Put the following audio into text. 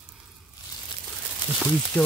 보이시죠?